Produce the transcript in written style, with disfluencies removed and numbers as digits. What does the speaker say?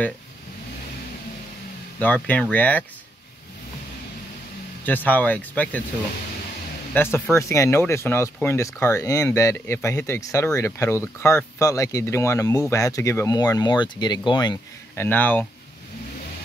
The RPM reacts just how I expected to. That's the first thing I noticed when I was pulling this car in, that if I hit the accelerator pedal, the car felt like it didn't want to move. I had to give it more and more to get it going. And now